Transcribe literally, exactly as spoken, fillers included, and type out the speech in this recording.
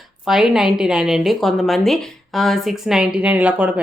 Five ninety nine అండి. కొంతమంది six ninety nine ఇలా కూడా.